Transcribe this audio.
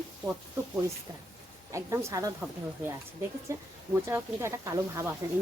কত পরিষ্কার, একদম সাদা ধবধবে হয়ে আছে, দেখেছে? মোচাও কিন্তু একটা কালো ভাব আসে।